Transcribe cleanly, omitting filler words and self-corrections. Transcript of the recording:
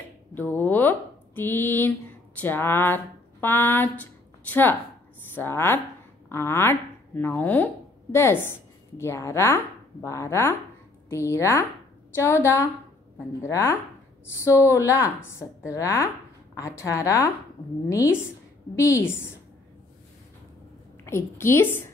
2, 3, 4, 5, 6, 7, 8, 9, 10, 11, 12, 13, 14, 15, 16, 17, 18, 19, 20, 21।